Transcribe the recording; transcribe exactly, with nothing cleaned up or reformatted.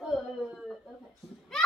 Wait, wait, wait, wait, okay.